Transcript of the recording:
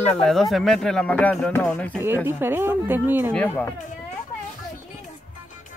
La de 12 metros es la más grande, ¿o no? No existe. Ahí hay diferentes, miren. Bien, va.